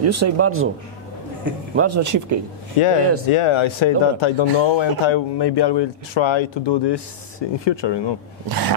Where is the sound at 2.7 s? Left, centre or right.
Left.